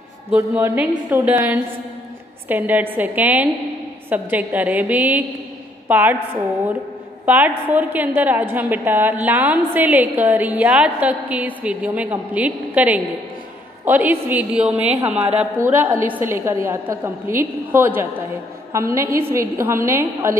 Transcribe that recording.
Good morning students, standard second, subject Arabic, part 4। Part 4 के अंदर आज हम बेटा लाम से लेकर या तक की इस वीडियो में कंप्लीट करेंगे और इस वीडियो में हमारा पूरा अलिफ से लेकर या तक कंप्लीट हो जाता है। हमने।